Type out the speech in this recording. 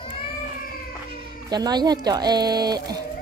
Cho nó ra cho.